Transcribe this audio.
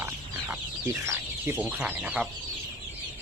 าทนะครับ ที่ผมขายนะครับ